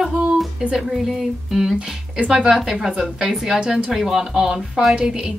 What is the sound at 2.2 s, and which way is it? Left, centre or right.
A woman's voice, centre.